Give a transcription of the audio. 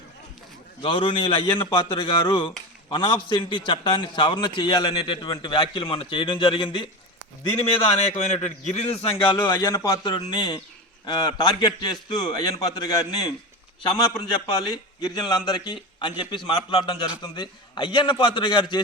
గౌరవనీయులు అయ్యన్న పాత్రుడు గారు 1 of centi చట్టాన్ని సవరణ చేయాలనేటటువంటి వ్యాఖ్యలు మనం చేయడం జరిగింది. దీని మీద అనేకమైనటువంటి గిరిజన సంఘాలు అయ్యన్న పాత్రుడిని టార్గెట్ చేస్తూ అయ్యన్న పాత్రుడు గారిని క్షమాపణ చెప్పాలి గిరిజనులందరికీ అని చెప్పేసి మాట్లాడడం జరుగుతుంది. అయ్యన్న పాత్రుడు గారు.